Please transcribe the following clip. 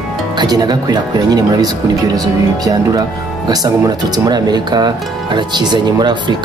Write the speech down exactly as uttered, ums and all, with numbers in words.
Kagenda gakwirakwira nyine. Murabizi ukuntu ibyorezo byandura, ugasanga umuntu aturutse muri Amerika arakizanye muri Afurika.